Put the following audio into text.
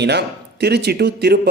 Trichy to